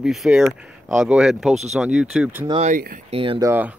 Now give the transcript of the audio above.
Be fair, I'll go ahead and post this on YouTube tonight, and